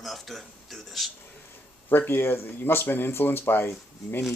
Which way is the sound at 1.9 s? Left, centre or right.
Left.